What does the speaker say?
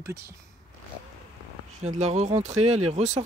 Petit. Je viens de la re-rentrer, elle est ressortie.